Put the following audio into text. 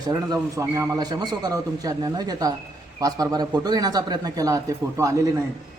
शरण जाऊन स्वामी आम्हाला क्षमस्व करावं, तुमची आज्ञा न घेता पाच परबारा फोटो घेण्याचा प्रयत्न केला, ते फोटो आलेले नाही.